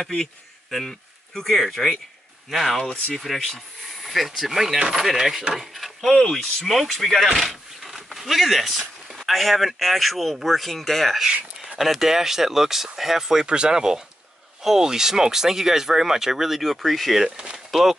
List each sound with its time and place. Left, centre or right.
0.7 s speech: centre
5.8 s door: centre
6.3 s speech: centre
13.5 s speech: right; by 17.2 s centre
17.2 s speech: centre
17.6 s speech: centre